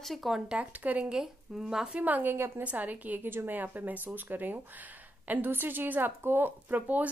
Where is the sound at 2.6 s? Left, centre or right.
Right.